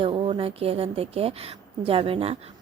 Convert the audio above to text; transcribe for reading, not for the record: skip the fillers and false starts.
ও নাকি এখান থেকে যাবে না।